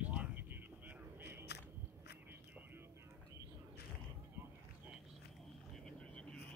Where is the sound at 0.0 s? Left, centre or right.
Centre.